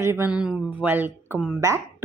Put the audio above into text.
Everyone, welcome back.